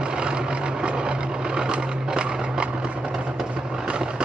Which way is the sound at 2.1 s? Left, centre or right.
Centre.